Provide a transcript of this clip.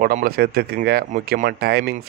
உடம்புல சேர்த்துக்குங்க. முக்கியமாக டைமிங்.